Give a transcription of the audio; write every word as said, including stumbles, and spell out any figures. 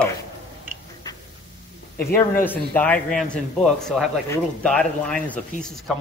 If you ever notice in diagrams in books, they'll have like a little dotted line as the pieces come